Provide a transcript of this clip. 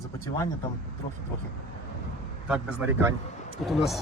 Запотівання там трохи-трохи. Так, без нарікань. Тут у нас.